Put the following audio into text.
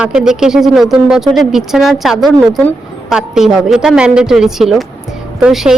মাকে দেখে এসেছি নতুন বছরে বিছানার চাদর নতুন পাততেই হবে, এটা ম্যান্ডেটরি ছিল। তো সেই।